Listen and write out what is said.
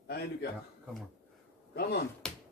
Allez Lucas. Yeah, come on. Come on.